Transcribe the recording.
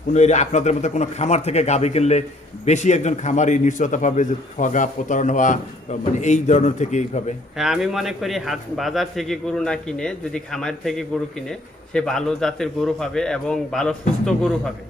কোনো আপনাদের মতো কোনো খামার থেকে গাভী কিনলে বেশি একজন খামারি নিশ্চয়তা পাবে যে ঠগা, প্রতারণা হওয়া, মানে এই ধরনের থেকে এইভাবে? হ্যাঁ, আমি মনে করি হাট বাজার থেকে গরু না কিনে যদি খামার থেকে গরু কিনে সে ভালো জাতের গরু পাবে এবং ভালো সুস্থ গরু পাবে।